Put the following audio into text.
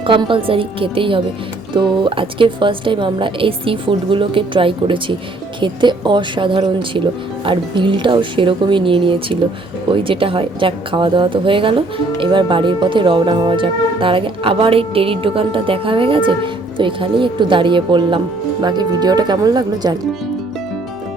Compulsory খেতেই হবে। তো আজকের ফার্স্ট টাইম আমরা এই সি ফুডগুলোকে ট্রাই করেছি, খেতে অসাধারণ ছিল। আর বিলটাও সেরকমই নিয়ে নিয়েছিল। ওই যেটা হয়, যাক খাওয়া দাওয়া তো হয়ে গেল, এবার বাড়ির পথে রওনা হওয়া যাক। তার আগে আবার এই টেরির দোকানটা দেখা হয়ে গেছে, তো এখানেই একটু দাঁড়িয়ে পড়লাম। বাকি ভিডিওটা কেমন লাগলো জানি।